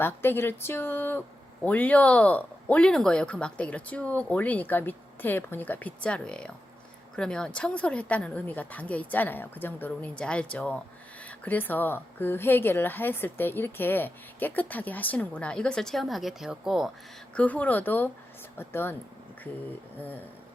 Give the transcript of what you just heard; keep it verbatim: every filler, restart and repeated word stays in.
막대기를 쭉 올려 올리는 거예요. 그 막대기를 쭉 올리니까 밑에 보니까 빗자루예요. 그러면 청소를 했다는 의미가 담겨 있잖아요. 그 정도로 우리 이제 알죠. 그래서 그 회개를 했을 때 이렇게 깨끗하게 하시는구나. 이것을 체험하게 되었고 그 후로도 어떤 그 어,